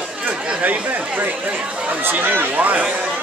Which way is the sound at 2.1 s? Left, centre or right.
Right.